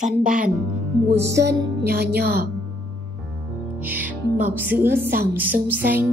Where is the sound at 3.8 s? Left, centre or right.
Centre.